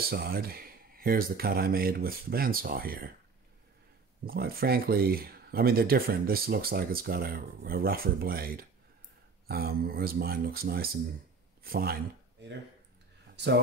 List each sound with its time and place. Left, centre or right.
0.1 s speech: right
4.3 s speech: right